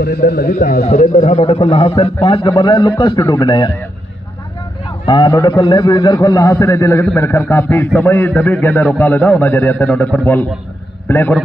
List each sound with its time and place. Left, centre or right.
0.0 s a man's voice: left
1.4 s a man's voice: left
4.8 s a man's voice: centre